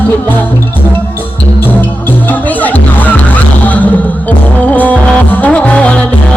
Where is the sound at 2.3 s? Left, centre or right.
Left.